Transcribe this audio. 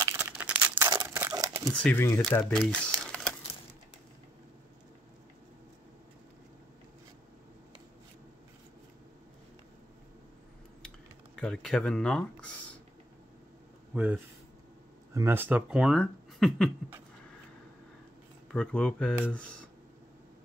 Let's see if we can hit that base. Got a Kevin Knox with a messed up corner. Brook Lopez.